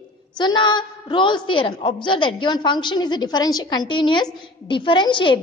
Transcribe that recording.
So now Rolle's theorem. Observe that given function is a continuous, differentiable.